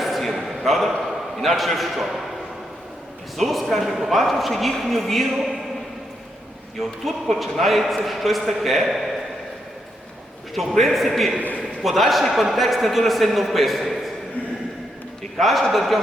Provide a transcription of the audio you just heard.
Зцілення, правда? Інакше що? Ісус каже, побачивши їхню віру, і отут починається щось таке, що в принципі в подальший контекст не дуже сильно вписується. І каже до нього.